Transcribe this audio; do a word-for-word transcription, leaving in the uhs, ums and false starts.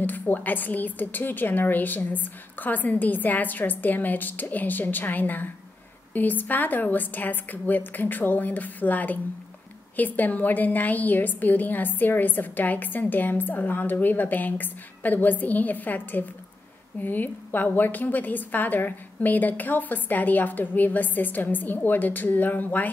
For at least two generations, causing disastrous damage to ancient China. Yu's father was tasked with controlling the flooding. He spent more than nine years building a series of dikes and dams along the riverbanks, but was ineffective. Yu, while working with his father, made a careful study of the river systems in order to learn why.